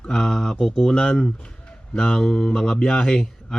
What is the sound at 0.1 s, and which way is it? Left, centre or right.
Speech, centre.